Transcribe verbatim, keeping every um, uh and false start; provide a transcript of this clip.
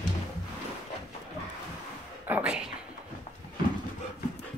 Okay.